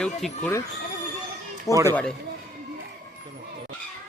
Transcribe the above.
ঠিক করে পড়তে পারে।